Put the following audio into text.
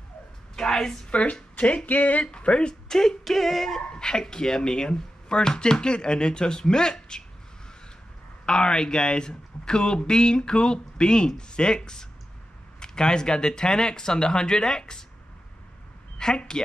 Guys, first ticket, first ticket. Heck yeah, man. First ticket, and it's a smidge. All right, guys. Cool bean, cool bean. 6. Guys, got the 10X on the 100X. Heck yeah.